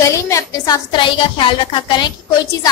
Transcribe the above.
गली में अपने साफ सुथराई का ख्याल रखा करें कि कोई चीज़।